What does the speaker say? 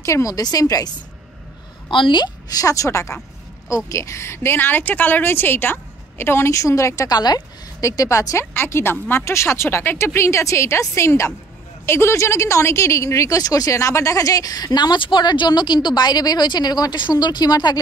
এর মধ্যে same price, only 700 টাকা। ওকে, দেন আরেকটা কালার রয়েছে এইটা, এটা অনেক সুন্দর একটা কালার দেখতে পাচ্ছেন, একই দাম মাত্র 700 টাকা। একটা প্রিন্ট আছে, এইটা সেম দাম। এগুলোর জন্য কিন্তু অনেকেই রিকোয়েস্ট করছিলেন। আবার দেখা যায় নামাজ পড়ার জন্য কিন্তু বাইরে বের হয়েছেন, এরকম একটা সুন্দর খিমার থাকলে।